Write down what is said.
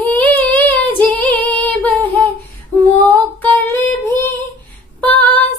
अजीब है, वो कल भी पास।